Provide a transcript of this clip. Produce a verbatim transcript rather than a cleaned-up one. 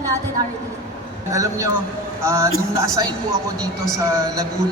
Natin, R D. Alam nyo, ah, nung na-assign po ako dito sa Laguna,